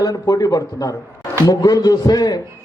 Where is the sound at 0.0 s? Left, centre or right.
Left.